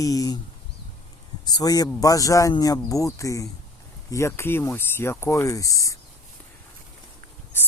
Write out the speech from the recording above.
Своє бажання бути якимось, якоюсь.